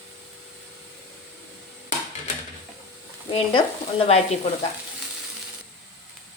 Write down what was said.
വീണ്ടും ഒന്ന് വഴറ്റി കൊടുക്കാം.